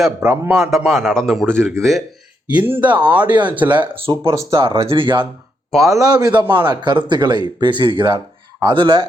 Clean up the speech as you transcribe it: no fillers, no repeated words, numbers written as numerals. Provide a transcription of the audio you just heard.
பிரம்மாண்டமாக நடந்து முடிஞ்சிருக்குது. இந்த ஆடியன்ஸில் சூப்பர் ஸ்டார் ரஜினிகாந்த் பல விதமான கருத்துக்களை பேசியிருக்கிறார். அதில்